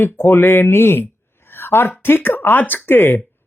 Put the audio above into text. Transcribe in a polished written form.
খোলেনি। আর ঠিক আজকে